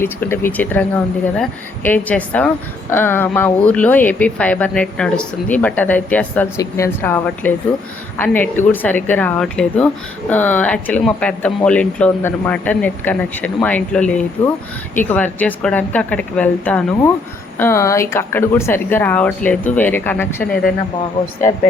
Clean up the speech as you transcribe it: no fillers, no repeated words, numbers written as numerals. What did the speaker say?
తగిలించుకుంటే విచిత్రంగా ఉంది కదా, ఏం చేస్తాం. మా ఊర్లో AP fibre net నడుస్తుంది, బట్ అదైతే అసలు సిగ్నల్స్ రావట్లేదు, ఆ నెట్ కూడా సరిగ్గా రావట్లేదు. యాక్చువల్గా మా పెద్దమ్మ వాళ్ళ ఇంట్లో ఉందన్నమాట నెట్ కనెక్షన్, మా ఇంట్లో లేదు. ఇక వర్క్ చేసుకోవడానికి అక్కడికి వెళ్తాను. ఇక అక్కడ కూడా సరిగ్గా రావట్లేదు. వేరే కనెక్షన్ ఏదైనా బాగా వస్తే అది.